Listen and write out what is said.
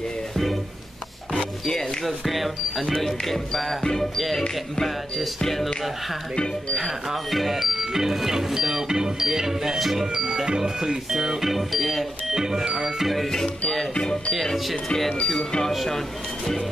Yeah. Yeah, little Graham, I know you're getting by. Yeah, getting by, just getting a little high. High off that, yeah, dope. Yeah, that shit, that will clear your throat. Yeah, the arthritis. Yeah, that shit's getting too harsh on.